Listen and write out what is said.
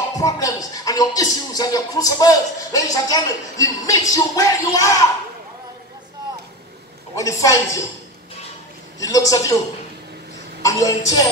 Problems and your issues and your crucibles. Ladies and gentlemen, he meets you where you are. And when he finds you, he looks at you and you're in tears.